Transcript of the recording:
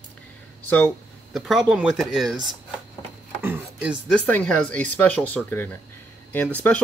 So the problem with it is this thing has a special circuit in it. And the special